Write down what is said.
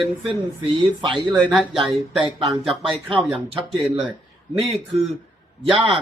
เป็นเส้นสีใสเลยนะใหญ่แตกต่างจากใบข้าวอย่างชัดเจนเลย นี่คือหญ้า